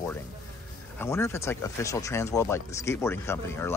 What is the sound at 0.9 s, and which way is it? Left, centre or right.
Speech, centre.